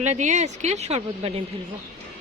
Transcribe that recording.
দিয়ে আজকে শরবত বানিয়ে ফেলবো।